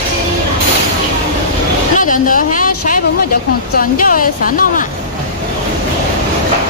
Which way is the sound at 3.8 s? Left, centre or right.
Left.